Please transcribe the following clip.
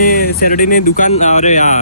શેરડીની દુકાન, અરે આ.